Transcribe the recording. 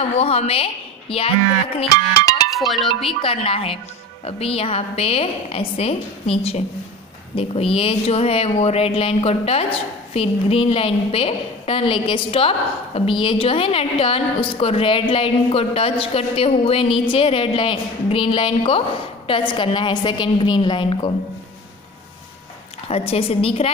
वो हमें याद रखनी है और फॉलो भी करना है। अभी यहाँ पे ऐसे नीचे देखो, ये जो है वो रेड लाइन को टच, फिर ग्रीन लाइन पे टर्न लेके स्टॉप। अभी ये जो है ना टर्न, उसको रेड लाइन को टच करते हुए नीचे red line green line को टच करना है, second green line को। अच्छे से दिख रहा है।